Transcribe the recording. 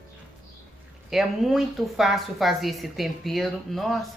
É muito fácil fazer esse tempero. Nossa,